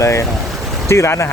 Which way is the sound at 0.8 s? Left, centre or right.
Left.